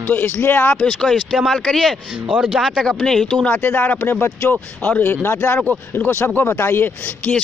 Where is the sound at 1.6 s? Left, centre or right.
Centre.